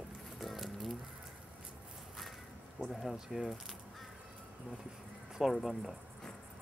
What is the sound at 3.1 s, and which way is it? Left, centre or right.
Speech, centre.